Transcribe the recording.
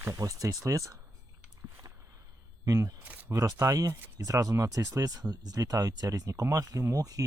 Ось цей слиз. Він виростає, і зразу на цей слиз злітаються різні комахи, мухи.